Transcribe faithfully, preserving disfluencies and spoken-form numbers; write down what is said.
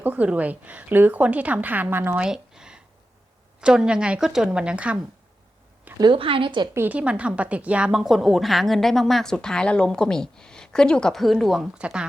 ก็คือรวย หรือคนที่ทำทานมาน้อย จนยังไงก็จนวันยังค่ำ หรือภายในเจ็ดปีที่มันทำปฏิกิริยาบางคนอูดหาเงินได้มากๆสุดท้ายแล้วล้มก็มี ขึ้นอยู่กับพื้นดวงชะตา